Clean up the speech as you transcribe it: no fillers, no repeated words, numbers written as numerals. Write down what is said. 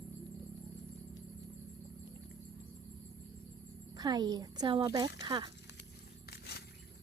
ไผ่จาวาแบล็คค่ะ